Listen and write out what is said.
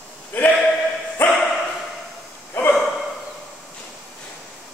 Ready? Cover.